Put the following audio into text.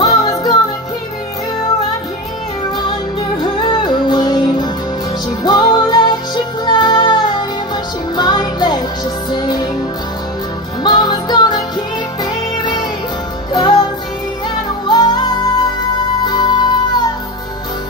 Mama's gonna keep you right here under her wing. She won't let you fly, but she might let you sing. Mama's gonna keep baby cozy and warm.